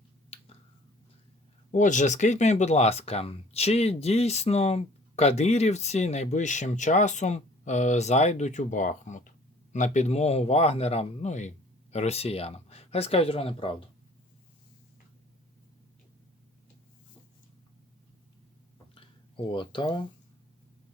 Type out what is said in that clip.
Отже, скажіть мені, будь ласка, чи дійсно кадирівці найближчим часом зайдуть у Бахмут на підмогу Вагнерам, ну і росіянам? Хай скажуть руни правду. Ото.